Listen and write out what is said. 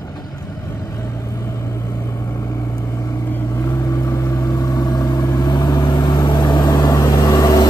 (no speech)